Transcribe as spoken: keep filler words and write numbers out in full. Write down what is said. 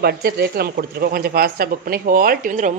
Budget ரேட்டில் நம்ம கொடுத்துருக்கோம். கொஞ்சம் ஃபாஸ்ட்டாக புக் பண்ணி குவாலிட்டி வந்து ரொம்ப.